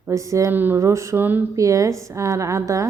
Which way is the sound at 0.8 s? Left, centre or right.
Right.